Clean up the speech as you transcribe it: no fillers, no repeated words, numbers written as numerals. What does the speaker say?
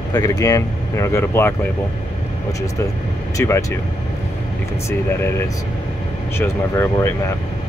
Click it again, and it'll go to black label, which is the 2x2. You can see that it shows my variable rate map.